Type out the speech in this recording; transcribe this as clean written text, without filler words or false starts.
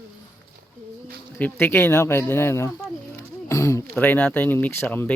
50K, no? Pwede na, no? Try natin yung mix sa kambing.